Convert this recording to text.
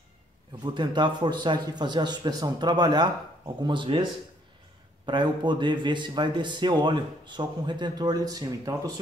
Eu vou tentar forçar aqui, fazer a suspensão trabalhar algumas vezes, para eu poder ver se vai descer óleo só com o retentor ali de cima. Então eu tô